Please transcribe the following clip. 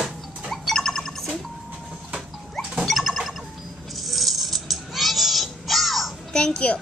See? Thank you.